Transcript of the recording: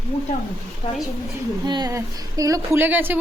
মোটামুটি। হ্যাঁ, এগুলো খুলে গেছে।